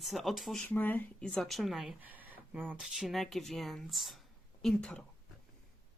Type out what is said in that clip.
Otwórzmy i zaczynaj odcinek, więc intro.